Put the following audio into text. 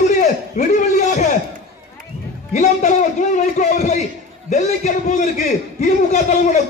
விடிவெள்ளியாக இளம் தலைவர் துரை வைகோ அவர்களை டெல்லிக்கு அனுப்புவதற்கு திமுக தலைவர்.